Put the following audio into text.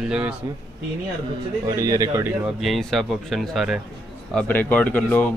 जाएगा इसमें। और ये रिकॉर्डिंग, अब यहीं से आप ऑप्शन सारे हैं, आप रिकॉर्ड कर लो।